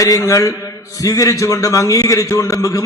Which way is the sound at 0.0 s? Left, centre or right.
Left.